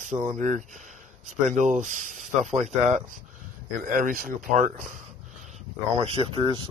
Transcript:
Cylinder, spindles, stuff like that, in every single part, and all my shifters.